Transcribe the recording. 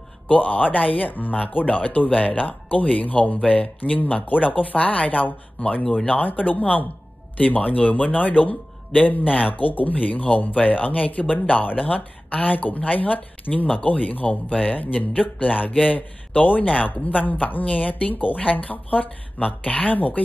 Cô ở đây á, mà cô đợi tôi về đó, cô hiện hồn về nhưng mà cô đâu có phá ai đâu. Mọi người nói có đúng không? Thì mọi người mới nói đúng. Đêm nào cô cũng hiện hồn về ở ngay cái bến đò đó hết, ai cũng thấy hết. Nhưng mà cô hiện hồn về á, nhìn rất là ghê. Tối nào cũng văng vẳng nghe tiếng cổ than khóc hết. Mà cả một cái.